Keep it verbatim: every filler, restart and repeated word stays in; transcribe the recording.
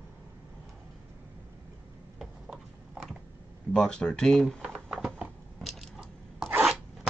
Box thirteen.